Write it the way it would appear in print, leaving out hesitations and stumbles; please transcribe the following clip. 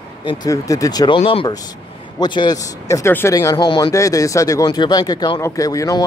into the digital numbers, which is if they're sitting at home one day, they decide to go into your bank account. Okay, well, you know what?